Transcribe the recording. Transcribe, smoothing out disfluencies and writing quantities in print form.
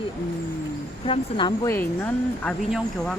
프랑스 남부에 있는 아비뇽 교황.